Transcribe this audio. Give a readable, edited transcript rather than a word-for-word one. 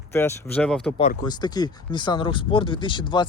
Теж вже в автопарку. Ось такий Nissan Rogue Sport.